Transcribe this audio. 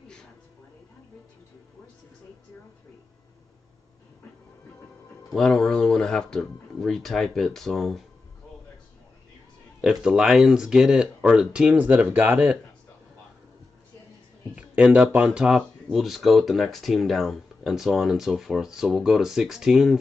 Well, I don't really want to have to retype it, so if the Lions get it, or the teams that have got it end up on top, we'll just go with the next team down, and so on and so forth. So we'll go to 16.